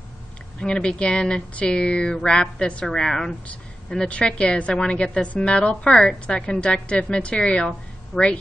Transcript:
I'm going to begin to wrap this around. And the trick is I want to get this metal part, that conductive material, right